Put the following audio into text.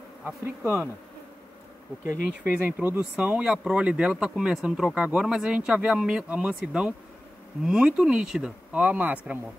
Africana. Porque a gente fez a introdução e a prole dela tá começando a trocar agora, mas a gente já vê a mansidão muito nítida. Ó a máscara, amor.